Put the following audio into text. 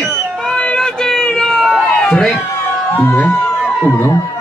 3, 2, 1.